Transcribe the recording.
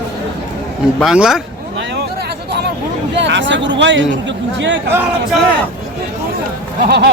বাংলার আছে গরু ভাই, এই গরুকে কিনছে।